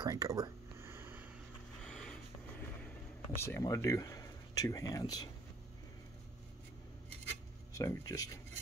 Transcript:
Crankover. Let's see, I'm going to do two hands. So just